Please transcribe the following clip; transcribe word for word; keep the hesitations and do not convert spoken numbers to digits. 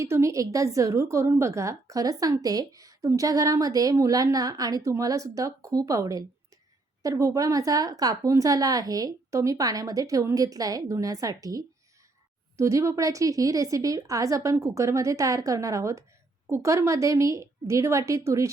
तुम्ही एकदा जरूर करून बघा. खरंच सांगते, तुमच्या घरामध्ये मुलांना आणि तुम्हालासुद्धा खूप आवडेल. तर भोपळा माझा कापून झाला आहे, तो मी पाण्यामध्ये ठेवून घेतला आहे धुण्यासाठी. दुधी भोपळ्याची ही रेसिपी आज आपण कुकरमध्ये तयार करणार आहोत. कुकरमध्ये मी दीड वाटी तुरीची.